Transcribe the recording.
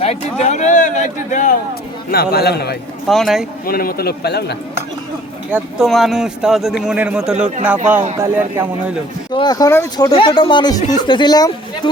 না, পাইলাম না ভাই। পাও নাই? মনের মতো লোক পাইলাম না। এত মানুষ, তাও যদি মনের মতো লোক না পাও তাহলে আর কেমন হইলো। তো এখন আমি ছোট ছোট মানুষ খুঁজতেছিলাম।